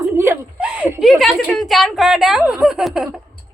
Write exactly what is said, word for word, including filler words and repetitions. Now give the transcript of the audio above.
ঠিক আছে, তুমি চান করে নাও।